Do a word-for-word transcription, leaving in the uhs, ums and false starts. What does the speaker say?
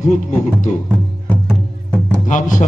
অদ্ভুত মুহূর্ত। ধামসা।